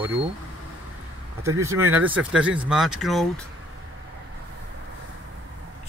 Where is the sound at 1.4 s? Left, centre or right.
Centre.